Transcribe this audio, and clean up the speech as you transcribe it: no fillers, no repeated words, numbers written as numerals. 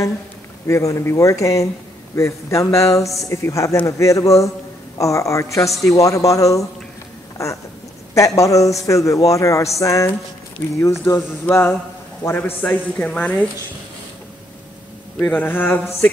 We are going to be working with dumbbells if you have them available, or our trusty water bottle, PET bottles filled with water or sand. We use those as well, whatever size you can manage. We're going to have 6